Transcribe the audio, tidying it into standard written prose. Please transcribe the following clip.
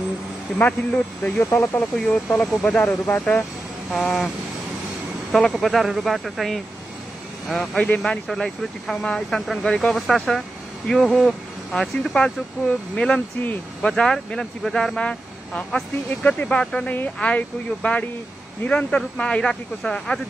माथिल्लो यो तलको यो तलको बजारहरूबाट चाहिँ अहिले मानिसहरूलाई सुरक्षित ठाउँमा स्थानान्तरण गरेको अवस्था छ। यो हो सिन्धुपाल्चोकको मेलम्ची बजार। मेलम्ची बजारमा अस्ति 1 गतेबाट नै आएको यो बाढी निरन्तर रूपमा आइराखेको छ। आज।